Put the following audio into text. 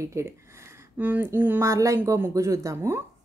మరలా ఇంకో ముగ్గు చూద్దాము.